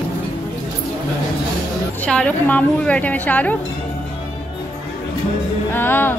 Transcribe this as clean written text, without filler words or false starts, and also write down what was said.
शाहरुख मामू भी बैठे हैं। शाहरुख हाँ।